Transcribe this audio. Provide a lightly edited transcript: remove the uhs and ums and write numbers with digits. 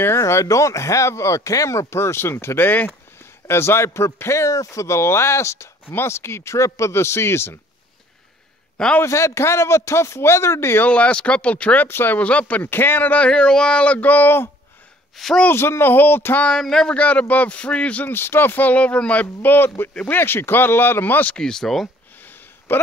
Here, I don't have a camera person today as I prepare for the last muskie trip of the season. Now, we've had kind of a tough weather deal last couple trips. I was up in Canada here a while ago, frozen the whole time, never got above freezing, stuff all over my boat. We actually caught a lot of muskies though. But